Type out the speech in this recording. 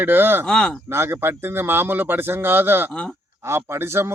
నాకు పట్టింది మామూలు పడిశం కాదు. ఆ పడిశం.